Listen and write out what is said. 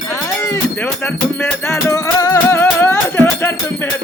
దేవతర్ తుమ్మేదాలో దేవతర్.